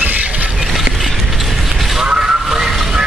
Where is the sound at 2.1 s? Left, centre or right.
Centre.